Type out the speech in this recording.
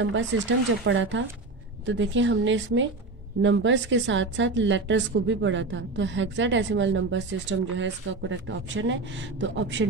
Number system जब पढ़ा था तो देखिए हमने इसमें नंबर्स के साथ साथ लेटर्स को भी पढ़ा था। तो hexadecimal number system जो है इसका करेक्ट ऑप्शन है, तो ऑप्शन